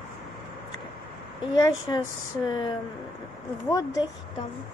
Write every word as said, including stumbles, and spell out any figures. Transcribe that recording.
Я сейчас э, в отдыхе там.